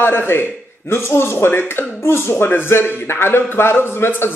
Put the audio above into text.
ንጹህ ዝኾነ ቅዱስ ዝኾነ ዘርኢ ንዓለም ክባርኽ ዝመፀ።